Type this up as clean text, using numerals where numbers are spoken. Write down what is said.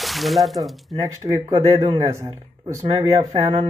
बोला तो next week को दे दूंगा सर, उसमें भी आप फैन।